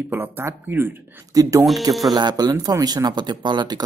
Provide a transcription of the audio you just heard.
People of that period. They don't give reliable information about their political.